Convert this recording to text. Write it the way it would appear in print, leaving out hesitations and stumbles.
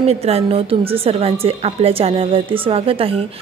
मित्रांनो, तुमचे सर्वांचे आपल्या चॅनलवरती स्वागत आहे.